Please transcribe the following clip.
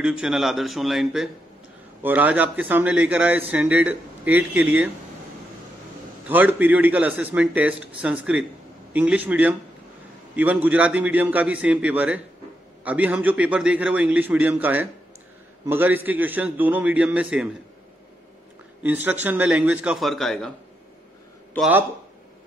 YouTube channel आदर्श online पे। और आज आपके सामने लेकर आए स्टैंडर्ड 8 के लिए third periodical assessment test Sanskrit, English medium, even Gujarati medium का भी सेम पेपर है। अभी हम जो पेपर देख रहे हैं वो इंग्लिश मीडियम का है, मगर इसके क्वेश्चंस दोनों मीडियम में सेम है। इंस्ट्रक्शन में लैंग्वेज का फर्क आएगा। तो आप